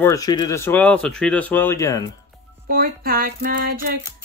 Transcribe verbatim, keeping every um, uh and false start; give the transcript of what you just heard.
Treated us well, so treat us well again. Fourth pack magic.